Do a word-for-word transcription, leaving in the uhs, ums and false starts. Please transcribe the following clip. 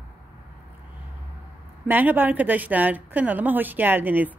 Merhaba arkadaşlar, kanalıma hoş geldiniz.